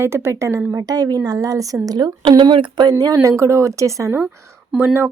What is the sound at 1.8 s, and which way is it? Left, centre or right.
A woman's voice, right.